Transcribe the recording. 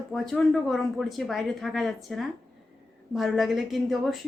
প্রচণ্ড গরম পড়ছে, বাইরে থাকা যাচ্ছে না। ভালো লাগলে কিন্তু অবশ্যই।